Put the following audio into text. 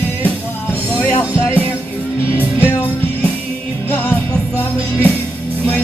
Твоя таємність необхідна, та саме ти.